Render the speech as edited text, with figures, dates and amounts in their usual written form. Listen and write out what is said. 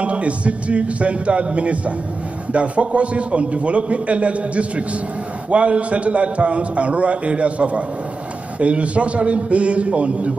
A city-centered minister that focuses on developing elite districts while satellite towns and rural areas suffer. A restructuring based on